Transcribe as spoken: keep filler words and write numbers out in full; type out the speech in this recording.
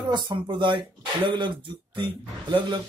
अलग संप्रदाय, अलग अलग युक्ति, अलग अलग।